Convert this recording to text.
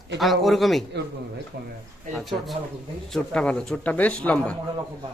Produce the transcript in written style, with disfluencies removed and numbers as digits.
ওরকমই? এরকমই ভাই, কমে আছে। এই যে চোট ভালো খুব, দেখি। চোটটা ভালো, চোটটা বেশ লম্বা। মডেলও খুব ভালো।